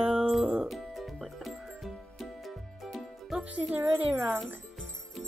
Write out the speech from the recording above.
Oops, it's already wrong.